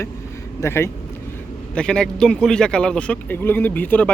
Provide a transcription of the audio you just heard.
দেখাই, দেখেন একদম কলিজা কালার দর্শক, এগুলো কিন্তু ভিতরে।